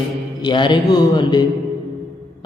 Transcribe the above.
ಯಾರಿಗೂ ಅಲ್ಲಿ.